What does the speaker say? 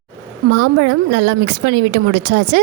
மாம்பழம் நல்லா மிக்ஸ் பண்ணி விட்டு முடிச்சாச்சு.